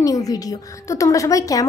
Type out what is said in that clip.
New video. তো তোমরা সবাই কেমন?